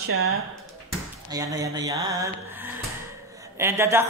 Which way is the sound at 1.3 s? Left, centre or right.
Centre.